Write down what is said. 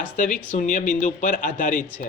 વાસ્તવિક શૂન્ય બિંદુ પર આધારિત છે.